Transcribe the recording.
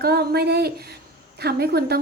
ก็ไม่ได้ ทำให้คุณต้อง